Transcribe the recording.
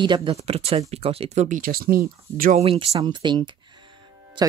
Up that process because it will be just me drawing something. So.